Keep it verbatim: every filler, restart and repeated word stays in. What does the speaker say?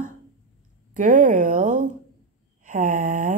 Girl has.